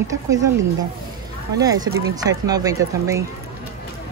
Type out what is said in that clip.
Muita coisa linda. Olha essa de R$ 27,90 também.